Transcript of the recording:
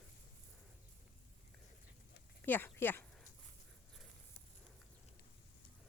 เพียเพีย